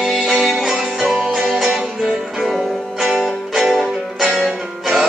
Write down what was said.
Was on that cross.